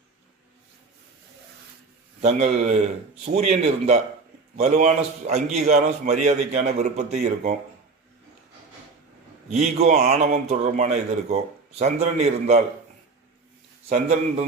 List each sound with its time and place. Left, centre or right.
2.2 s a man's voice: right
9.5 s a man's voice: right
13.9 s a man's voice: right